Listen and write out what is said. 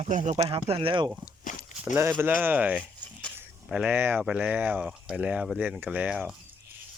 เพื่อนลงไปหาเพื่อนเร็ว ไปเลยไปเลย ไปแล้วไปแล้วไปแล้วไปเล่นกันแล้ว